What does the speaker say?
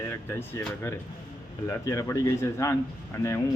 Direct જઈશી હવે ઘરે. એટલે અત્યારે પડી ગઈ છે સાંજ અને હું.